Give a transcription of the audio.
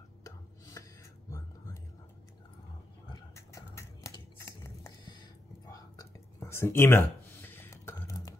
Vanha Imä.